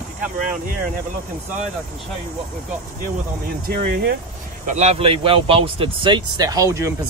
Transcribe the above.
If you come around here and have a look inside, I can show you what we've got to deal with on the interior here. Got lovely, well bolstered seats that hold you in position.